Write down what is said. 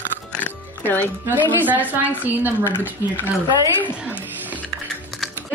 Really? No, it's more satisfying seeing them rub between your toes. Ready?